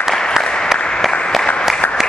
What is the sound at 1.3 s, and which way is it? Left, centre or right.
Applause, centre.